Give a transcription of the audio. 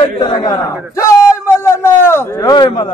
Telangana. Jai Mallanna. Jai Mallanna.